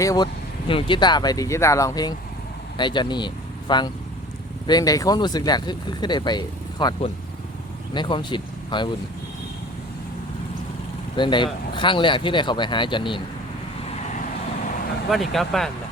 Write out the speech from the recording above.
วุฒิหิวกีตาร์ไปดีกีตาร์ร้องเพลง ให้จอนนี่ฟัง เพลงใดความรู้สึกแรกคือได้ไปฮอดพุ่น ในความคิดของไอ้วุฒิ เป็นใดครั้งแรกที่ได้เข้าไปหาจอนนี่ ว่าได้กลับบ้านล่ะ.